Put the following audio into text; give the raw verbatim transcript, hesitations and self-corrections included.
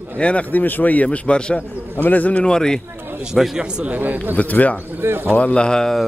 أنا قديم شوية مش برشا، اما لازمني نوريه باش يحصل هنا. بالطبيعة والله.